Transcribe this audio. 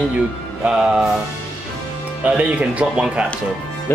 Then you can drop one card. So.